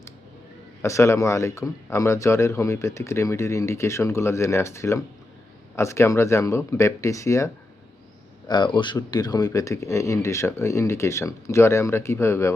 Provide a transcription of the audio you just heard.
আসসালামু আলাইকুম। আমরা জ্বরের হোমিওপ্যাথিক রেমেডির ইন্ডিকেশনগুলো জেনে আসছিলাম। আজকে আমরা জানব ব্যাপটিসিয়া ওষুধটির হোমিওপ্যাথিক ইন্ডিকেশন, জ্বরে আমরা কিভাবে ব্যবহার।